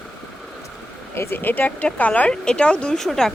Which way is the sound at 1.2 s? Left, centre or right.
Left.